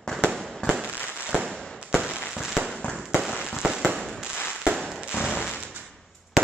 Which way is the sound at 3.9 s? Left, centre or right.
Centre.